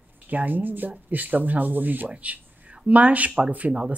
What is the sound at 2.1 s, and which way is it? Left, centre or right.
Speech, right.